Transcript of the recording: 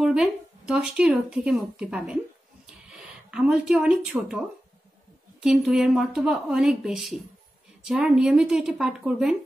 করবেন, 10টি রোগ থেকে মুক্তি পাবেন। আমলটি অনেক ছোট, কিন্তু এর মর্তবা অনেক বেশি। যারা নিয়মিত এটি পাঠ করবেন।